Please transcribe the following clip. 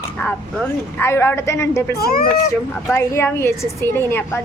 അപ്പം അവിടെ തന്നെ ഉണ്ട് +1 +2. അപ്പോൾ അതിൽ ഞാൻ VHSCയിലേനി. അപ്പം.